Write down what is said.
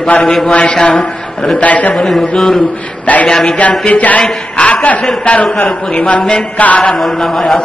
পারবে গো আয়েশা। হযরত আয়েশা বলে, হুজুর তাইলে আমি জানতে চাই আকাশের তারকার পরিমাণ কার আমলনামায়?